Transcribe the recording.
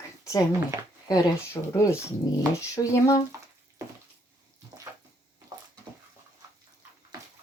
Це ми хорошо розмішуємо.